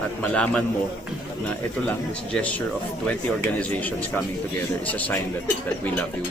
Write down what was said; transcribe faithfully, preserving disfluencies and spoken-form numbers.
At malaman mo na ito lang, this gesture of twenty organizations coming together is a sign that, that we love you.